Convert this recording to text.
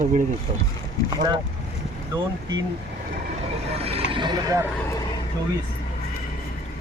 दिनांक 2/3/2024.